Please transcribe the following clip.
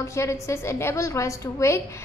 Here it says enable raise to wake.